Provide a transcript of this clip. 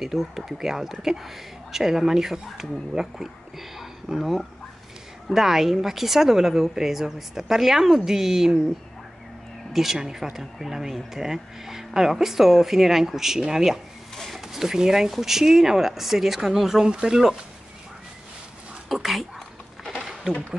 Dedotto più che altro che c'è la manifattura qui. No, dai, ma chissà dove l'avevo preso questa. Parliamo di 10 anni fa tranquillamente, eh. Allora, questo finirà in cucina, via. Questo finirà in cucina, ora se riesco a non romperlo. Ok. Dunque,